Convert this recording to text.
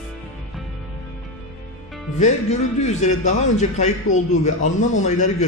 Ve görüldüğü üzere daha önce kayıtlı olduğu ve alınan onaylara göre.